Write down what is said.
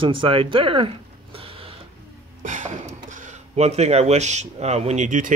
Inside there. One thing I wish when you do take